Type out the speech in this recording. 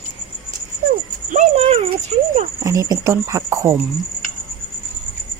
ไม่มาหาฉันหรอก อันนี้เป็นต้นผักขม